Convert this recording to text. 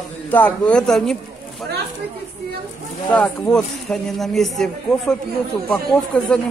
Так, это не... Здравствуйте всем. Так, вот они на месте кофе пьют, упаковкой занимаются.